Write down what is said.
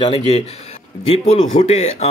জানি যে বিপুল ভোটে।